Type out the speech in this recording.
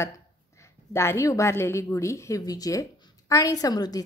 दारी उभारलेली गुढी हे विजय आणि समृद्धी.